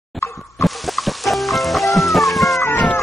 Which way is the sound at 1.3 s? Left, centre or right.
Centre.